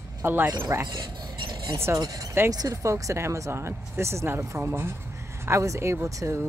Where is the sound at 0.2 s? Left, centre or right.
Right.